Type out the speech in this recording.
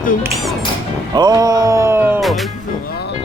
오.